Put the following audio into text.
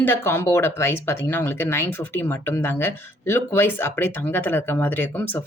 இந்த காம்போவோட ப்ரைஸ் பார்த்தீங்கன்னா உங்களுக்கு 950 மட்டும் தாங்க. லுக் வைஸ் அப்படியே தங்கத்தில் இருக்க மாதிரி இருக்கும். ஸோ.